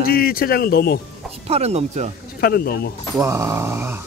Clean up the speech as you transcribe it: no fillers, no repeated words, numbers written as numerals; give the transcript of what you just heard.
지 체장은 넘어. 18은 넘죠? 18은 넘어. 와.